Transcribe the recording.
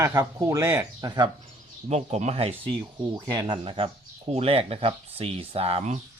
ครับคู่แรกนะครับวงกลมมาให้4คู่แค่นั้นนะครับ คู่แรกนะครับ43